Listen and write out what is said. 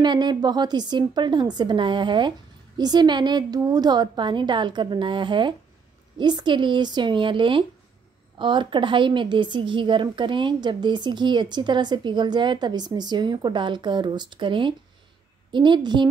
मैंने बहुत ही सिंपल ढंग से बनाया है। इसे मैंने दूध और पानी डालकर बनाया है। इसके लिए सेवियाँ लें और कढ़ाई में देसी घी गर्म करें। जब देसी घी अच्छी तरह से पिघल जाए तब इसमें सेवियों को डालकर रोस्ट करें। इन्हें धीमी